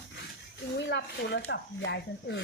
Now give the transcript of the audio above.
อุ้ยรับโทรศัพท์ยายฉันเออ